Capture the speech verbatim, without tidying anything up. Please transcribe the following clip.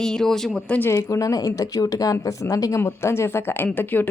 ఈ రోజు మొత్తం చేయకుండానే ఇంత క్యూట్గా అనిపిస్తుంది అంటే ఇంకా మొత్తం చేశాక ఎంత క్యూట్.